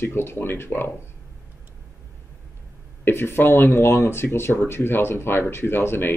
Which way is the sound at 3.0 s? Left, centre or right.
Left.